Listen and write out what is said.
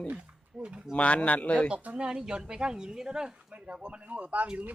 หมานนัดเลย ตกข้างหน้านี่หย่อนไปข้างหินนี่แล้วเด้อ ไม่แต่ว่ามันนู่นป้าอยู่ตรงนี้